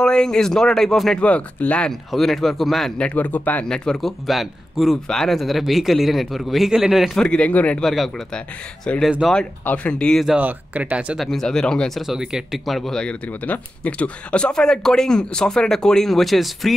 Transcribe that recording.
Following is not a type of network. LAN ಹೌದು network, man network, PAN network, WAN. Guru, van ಅಂತಂದರೆ vehicle area network, vehicle ಏನೋ network ಇದೆ, ಹೆಂಗೋ network ಆಗ್ಬಿಡುತ್ತೆ. So it is not, option D is the correct answer. That means ಅದೇ wrong answer. So ಅದಕ್ಕೆ tick ಮಾಡಬಹುದಾಗಿರುತ್ತೆ ನೀವು ಅದನ್ನು. Next, software and coding which is free.